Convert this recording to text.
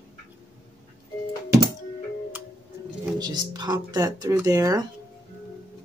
And just pop that through there.